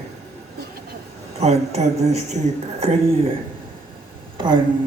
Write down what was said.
પણ તંદુરસ્તી કરીએ પણ.